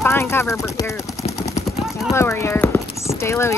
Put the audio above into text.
Find cover, Yurt. Stay lower, Yurt. Stay low,